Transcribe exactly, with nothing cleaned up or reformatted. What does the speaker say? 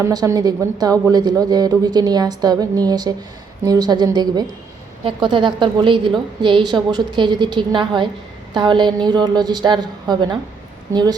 সামনাসামনি দেখবেন, তাও বলে দিল যে রুগীকে নিয়ে আসতে হবে, নিয়ে এসে নিউরোসার্জন দেখবে। এক কথায় ডাক্তার বলেই দিল যে এই সব ওষুধ খেয়ে যদি ঠিক না হয় তাহলে নিউরোলজিস্ট আর হবে না, নিউরো।